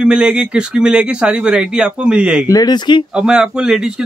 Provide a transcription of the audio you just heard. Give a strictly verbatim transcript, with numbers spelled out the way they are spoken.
मिलेगी, किसकी मिलेगी, सारी वैरायटी आपको मिल जाएगी। लेडीज की। अब मैं आपको लेडीज की।